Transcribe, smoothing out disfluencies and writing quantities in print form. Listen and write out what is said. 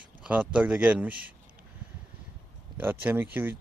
Kanatlar da gelmiş. Ya teminki.